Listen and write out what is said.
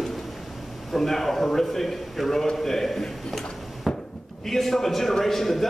From that horrific, heroic day. He is from a generation that